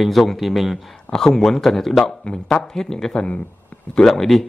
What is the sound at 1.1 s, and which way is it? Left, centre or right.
Speech, centre.